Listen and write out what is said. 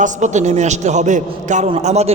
রাজপথে নেমে আসতে হবে, কারণ আমাদের।